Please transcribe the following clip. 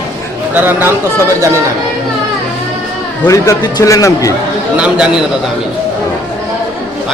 তারা নাম তো সবের জানি না। হরিতাতির ছেলের নাম কি? নাম জানি না দাদা আমি।